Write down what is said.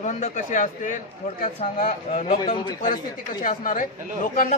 निर्बंध कसे असतील थोडक्यात सांगा. लॉकडाऊनची परिस्थिती कशी असणार आहे, लोकांना?